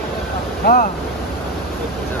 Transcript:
हाँ।